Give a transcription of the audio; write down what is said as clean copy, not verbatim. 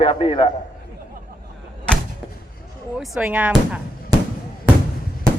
แบบนี้แหละ โอ้ยสวยงามค่ะ